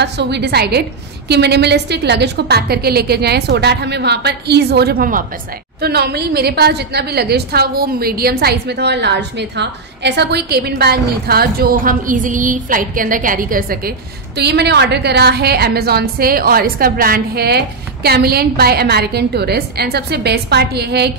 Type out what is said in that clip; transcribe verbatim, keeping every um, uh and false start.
So we decided कि minimalistic luggage को pack करके लेके जाएं, सो that हमें वहाँ पर ईज हो जब हम वापस आए। तो नॉर्मली मेरे पास जितना भी लगेज था वो मीडियम साइज में था और लार्ज में था। ऐसा कोई केबिन बैग नहीं था जो हम इजीली फ्लाइट के अंदर कैरी कर सके। तो ये मैंने ऑर्डर करा है अमेजोन से और इसका ब्रांड है Chameleon by American Tourist. And सबसे बेस्ट पार्ट ये है।